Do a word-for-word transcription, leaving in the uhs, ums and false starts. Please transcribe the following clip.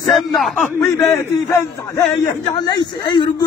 سمع ويبات يفز عليه يجعل ليس يرقد.